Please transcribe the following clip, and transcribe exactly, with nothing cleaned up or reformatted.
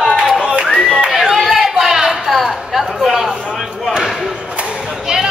Jatkumaan.